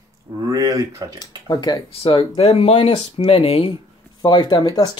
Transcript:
Really tragic. Okay, so they're minus many, 5 damage. That's